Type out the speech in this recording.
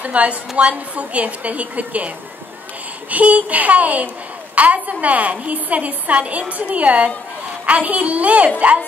The most wonderful gift that he could give. He came as a man. He sent his son into the earth and he lived as